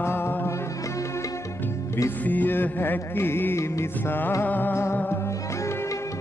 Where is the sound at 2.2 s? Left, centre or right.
Left.